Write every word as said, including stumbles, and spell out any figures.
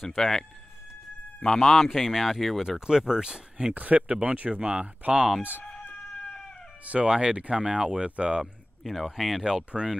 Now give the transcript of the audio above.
In fact, my mom came out here with her clippers and clipped a bunch of my palms. So I had to come out with, uh, you know, handheld pruner.